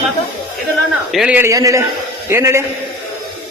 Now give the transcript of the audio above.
ಹೇಳಿ ಹೇಳಿ, ಏನ್ ಹೇಳಿ, ಏನ್ ಹೇಳಿ?